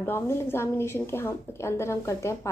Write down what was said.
Abdominal examination के अंदर हम करते हैं।